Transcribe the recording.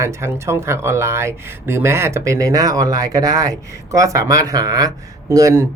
ทางช่องทางออนไลน์ หรือแม้อาจจะเป็นในหน้าออนไลน์ก็ได้ ก็สามารถหาเงิน